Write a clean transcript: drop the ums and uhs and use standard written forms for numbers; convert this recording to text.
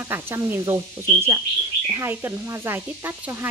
Cả 100.000 rồi cô chú anh chị ạ. Hai cần hoa dài tít tắp cho hai.